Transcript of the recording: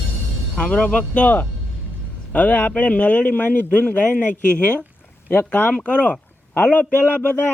સાંભળો ભક્તો, હવે આપણે મેલડી માની ધૂન ગાઈ નાખી છે. એક કામ કરો, હાલો પેલા બધા.